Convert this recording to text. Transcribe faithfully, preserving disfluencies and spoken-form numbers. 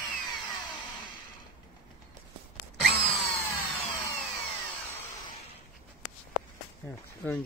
Evet, ön